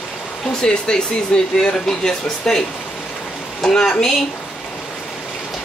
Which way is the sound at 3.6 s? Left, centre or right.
Centre.